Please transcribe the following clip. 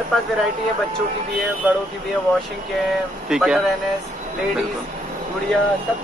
पास variety है, बच्चों की भी है, बड़ों की भी है, वॉशिंग के हैं, ठीक है, बटर NS, ladies, गुड़िया, सब।